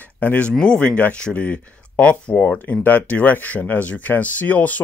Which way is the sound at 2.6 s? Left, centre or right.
Left.